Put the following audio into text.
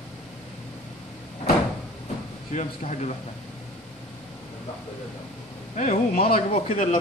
شو يمسك حق البحث؟ اي هو ما راقبوه كذا الا.